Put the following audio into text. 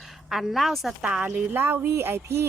อันลาวสตาร์หรือลาว VIP